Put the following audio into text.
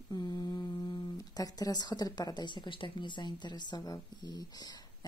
Tak teraz Hotel Paradise jakoś tak mnie zainteresował i